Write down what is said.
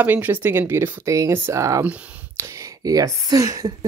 Interesting and beautiful things. Yes.